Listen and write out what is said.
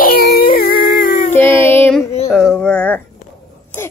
Game over.